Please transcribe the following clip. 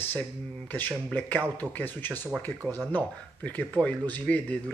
Che c'è un blackout o che è successo qualche cosa, no, perché poi lo si vede.